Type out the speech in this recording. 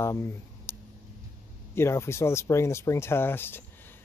You know, if we saw the spring in the spring test,